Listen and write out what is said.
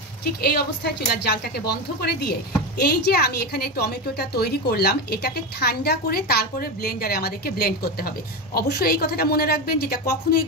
ঠিক এই অবস্থায় চুলার জালটাকে বন্ধ করে দিয়ে এই যে আমি এখানে টমেটোটা তৈরি করলাম, এটাকে ঠান্ডা করে তারপরে ব্লেন্ডারে আমাদেরকে ব্লেন্ড করতে হবে। অবশ্যই এই কথাটা মনে রাখবেন যেটা কখনোই